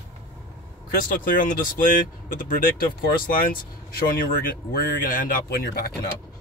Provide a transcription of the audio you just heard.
Crystal clear on the display with the predictive course lines showing you where you're going to end up when you're backing up.